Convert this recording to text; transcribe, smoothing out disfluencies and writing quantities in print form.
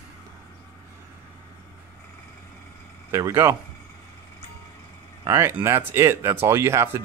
There we go. All right, and that's it. That's all you have to